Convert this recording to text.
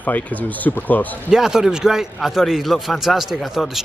Fight because it was super close. Yeah, I thought he was great. I thought he looked fantastic. I thought the